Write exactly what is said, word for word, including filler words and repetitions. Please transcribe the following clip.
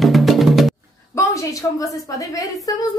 Bom, gente, como vocês podem ver, estamos